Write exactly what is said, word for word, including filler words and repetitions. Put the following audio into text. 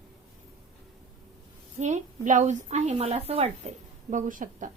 हे ब्लाऊज आहे मला असं वाटतंय, बघू शकता.